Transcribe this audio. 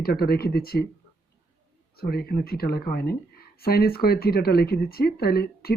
থিটাটা রেখে দিচ্ছি, সরি, এখানে থিটা লেখা হয়নি, সাইন স্কোয়ার থিটাটা লিখে দিচ্ছি। তাহলে।